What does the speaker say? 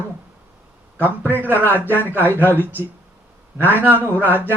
కంప్లీట్గా రాజ్యానికి ఆయుధాలు ఇచ్చి, నాయనా నువ్వు రాజ్యాన్ని.